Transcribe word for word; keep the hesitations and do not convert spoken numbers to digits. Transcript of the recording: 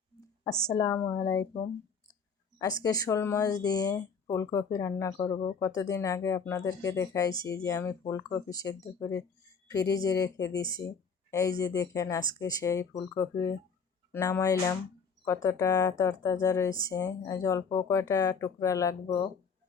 আসসালামু আলাইকুম। আজকে শোল মাছ দিয়ে ফুলকপি রান্না করব। কতদিন আগে আপনাদেরকে দেখাইছি যে আমি ফুলকপি সেদ্ধ করে ফ্রিজে রেখে দিছি। এই যে দেখেন, আজকে সেই ফুলকপি নামাইলাম, কতটা তরতাজা রয়েছে। আজ অল্প কয়টা টুকরা লাগবো।